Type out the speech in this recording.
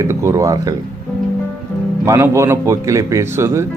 என்று கூறுவார்கள். மனம் போன போக்கிலே பேசுவது.